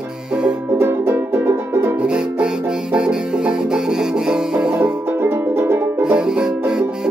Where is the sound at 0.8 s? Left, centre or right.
Right.